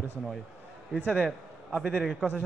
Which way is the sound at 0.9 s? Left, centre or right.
Centre.